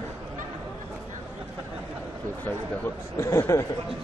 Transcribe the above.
Too excited there. Whoops.